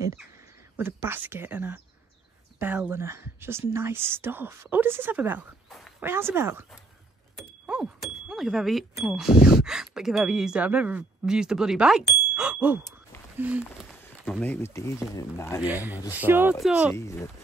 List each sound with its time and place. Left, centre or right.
0.7 s speech: centre
7.6 s a sound: centre
9.3 s speech: left
9.7 s speech: centre
15.6 s speech: centre
16.9 s speech: centre